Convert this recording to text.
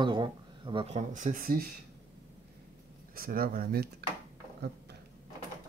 On va prendre celle-ci. Celle-là, on va la mettre, hop.